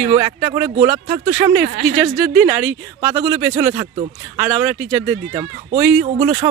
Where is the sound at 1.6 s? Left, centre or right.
Right.